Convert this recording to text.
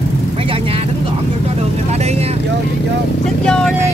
Bây giờ nhà đứng gọn vô cho đường người ta đi nha. Vô, vô. Xích vô đi.